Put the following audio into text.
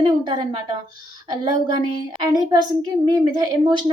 ఉంటారనమాట. లవ్ గాని అండ్ ఈ పర్సన్కి మీ మీద ఎమోషనల్.